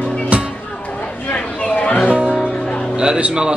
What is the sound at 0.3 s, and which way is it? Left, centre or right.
Music, right.